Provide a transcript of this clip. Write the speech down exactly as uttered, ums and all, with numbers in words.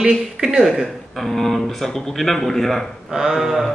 Boleh kena ke? Uh, besar kemungkinan boleh lah. Ah.